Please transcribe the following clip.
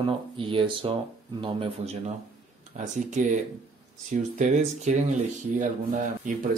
Y eso no me funcionó. Así que si ustedes quieren elegir alguna impresora